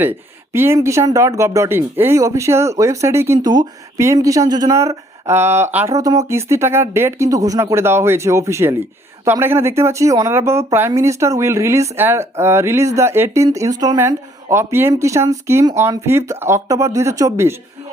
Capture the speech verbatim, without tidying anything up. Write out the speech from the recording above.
PM Kisan dot gov dot in এই official ওয়েবসাইটে কিন্তু পিএম কিষাণ যোজনার আঠারোতম কিস্তির টাকার ডেট কিন্তু ঘোষণা করে দেওয়া হয়েছে অফিসিয়ালি। তো আমরা এখানে দেখতে পাচ্ছি, Honourable Prime Minister will release release the eighteenth installment of P M Kisan scheme on fifth October দু হাজার চব্বিশ।